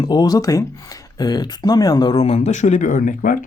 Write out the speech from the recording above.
Oğuz Atay'ın Tutunamayanlar romanında şöyle bir örnek var.